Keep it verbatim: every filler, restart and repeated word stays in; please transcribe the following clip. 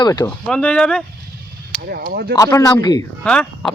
যাবে তো? বন্ধ হয়ে যাবে। আপনার নাম কি? হ্যাঁ।